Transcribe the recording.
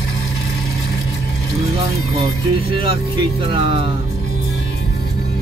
Ivanko, ty jsi tak chytrá.